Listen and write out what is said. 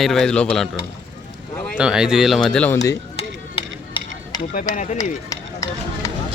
25 లోపల అంటున్నాడు. మొత్తం 5,000 మధ్యలో ఉంది. 30 పైన అయితే నీవి.